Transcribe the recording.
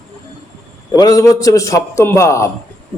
এবার আসবো হচ্ছে সপ্তম ভাব।